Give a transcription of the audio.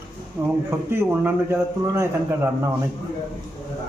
এবং সত্যিই অন্যান্য জায়গার তুলনায় এখানকার রান্না অনেক ভালো।